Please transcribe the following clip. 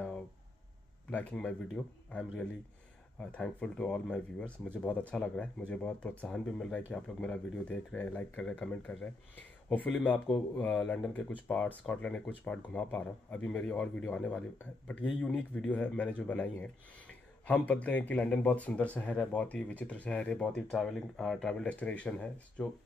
Liking my video. I am really thankful to all my viewers. मुझे बहुत अच्छा लग रहा है, मुझे बहुत प्रोत्साहन भी मिल रहा है कि आप लोग मेरा वीडियो देख रहे हैं, लाइक कर रहे हैं, कमेंट कर रहे हैं। होपफुली मैं आपको लंदन के कुछ पार्ट, स्कॉटलैंड के कुछ पार्ट घुमा पा रहा हूँ। अभी मेरी और वीडियो आने वाली है, बट ये यूनिक वीडियो है मैंने जो बनाई है। हम पते हैं कि लंदन बहुत सुंदर शहर है, बहुत ही विचित्र शहर है, बहुत ही ट्रैवल डेस्टिनेशन है जो।